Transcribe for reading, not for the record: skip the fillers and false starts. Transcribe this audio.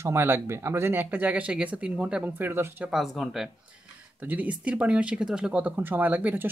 সময় লাগবে? আমরা জানি একটা জায়গায় সে গেছে 3 ঘন্টা এবং ফেরত আসছে 5 ঘন্টায়। তো যদি স্থির পানি হয় সেক্ষেত্রে আসলে কতক্ষণ সময় লাগবে, এটা হচ্ছে।